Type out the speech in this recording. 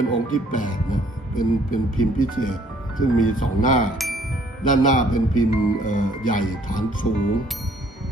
องค์ที่8นะเป็นพิมพ์พิเศษ ซึ่งมีสองหน้า ด้านหน้าเป็นพิมพ์ใหญ่ฐานสูง